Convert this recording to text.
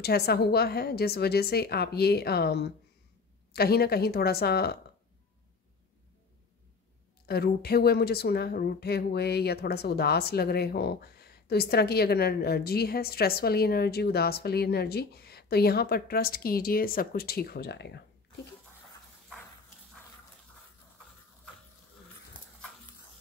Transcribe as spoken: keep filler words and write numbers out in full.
कुछ ऐसा हुआ है जिस वजह से आप ये आ, कहीं ना कहीं थोड़ा सा रूठे हुए, मुझे सुना रूठे हुए या थोड़ा सा उदास लग रहे हो, तो इस तरह की अगर एनर्जी है, स्ट्रेस वाली एनर्जी, उदास वाली एनर्जी, तो यहाँ पर ट्रस्ट कीजिए, सब कुछ ठीक हो जाएगा, ठीक है।